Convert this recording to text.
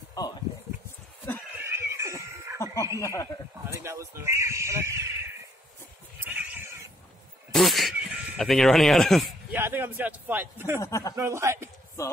Oh, okay. Oh no. I think that was the... I think you're running out of... Yeah, I think I'm just gonna have to fight. No light.